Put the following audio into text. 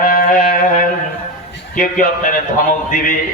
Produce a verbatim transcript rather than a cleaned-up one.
কেউ কেউ আপনাকে ধমক দিবে।